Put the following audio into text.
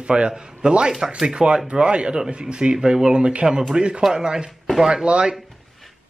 Fire. The light's actually quite bright. I don't know if you can see it very well on the camera, but it is quite a nice bright light.